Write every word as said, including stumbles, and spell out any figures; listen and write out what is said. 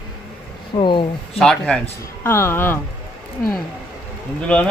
ఓ. Short hands. ఇందులోనే.